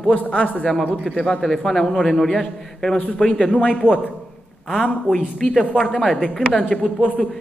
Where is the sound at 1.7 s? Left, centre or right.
Centre; by 3.4 s left.